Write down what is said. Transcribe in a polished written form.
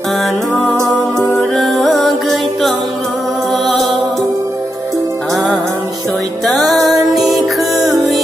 Ano mwrwgwi tongo ang soitanni.